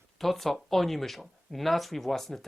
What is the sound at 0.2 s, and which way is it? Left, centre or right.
Speech, centre.